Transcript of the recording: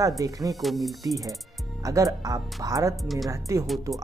देखने को मिलती है। अगर आप भारत में रहते हो तो।